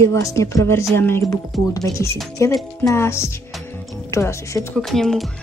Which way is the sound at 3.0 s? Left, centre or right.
Left.